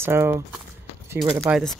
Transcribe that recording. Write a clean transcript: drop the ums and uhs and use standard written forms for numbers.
So if you were to buy this